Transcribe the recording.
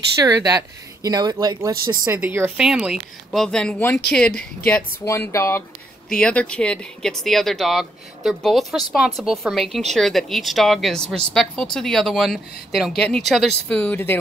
Sure that, you know, like, let's just say that you're a family. Well, then one kid gets one dog, the other kid gets the other dog. They're both responsible for making sure that each dog is respectful to the other one. They don't get in each other's food. They